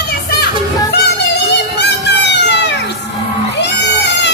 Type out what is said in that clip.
Sa Family Matters!